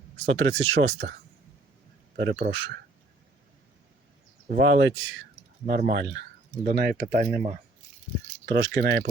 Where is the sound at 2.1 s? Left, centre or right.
Right.